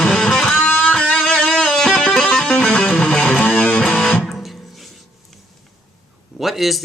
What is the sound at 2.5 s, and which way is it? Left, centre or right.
Music, left.